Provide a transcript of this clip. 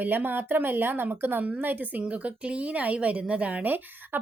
മാത്രമല്ല നമുക്ക് നന്നായിട്ട് സിങ്കൊക്കെ ക്ലീനായി വരുന്നതാണ്.